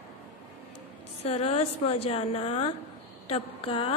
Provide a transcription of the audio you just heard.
સરસ મજાના ટપકા.